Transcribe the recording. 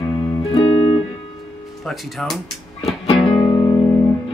Plexitone.